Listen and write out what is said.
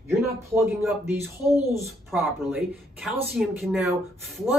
You're not plugging up these holes properly. Calcium can now flood